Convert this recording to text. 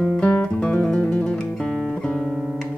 (no speech)